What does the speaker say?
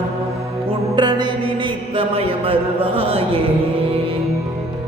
உன்றனை நினைத்த மயமருவாயே.